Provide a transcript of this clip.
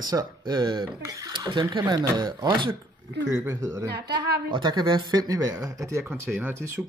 Så dem kan man også købe, hedder det. Ja, der har vi. Og der kan være fem i hver af de her containere. De er super.